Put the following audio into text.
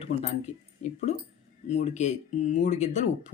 పెట్టుకుంటానికి. ఇప్పుడు 3 గిద్దలు ఉప్పు.